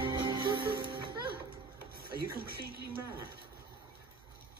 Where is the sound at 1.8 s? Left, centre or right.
Right.